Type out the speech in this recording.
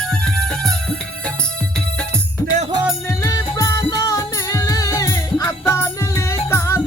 দেহ নিলি, প্রাণ নিলি, আত্মা নিলি।